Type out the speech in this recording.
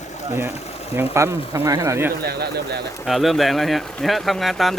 นี่ฮะยังปั๊มทำงานขนาดนี้ เริ่มแรงแล้วเริ่มแรงแล้ว เริ่มแรงแล้วเนี่ยเนี่ยทำงานตาม